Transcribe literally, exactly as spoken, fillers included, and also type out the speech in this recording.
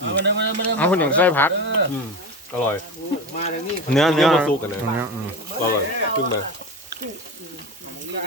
เอาคนอย่างไส้พัก อืมอร่อย เนื้อเนื้อ มาสู้กันนะ เนื้ออืม อร่อยขึ้นมา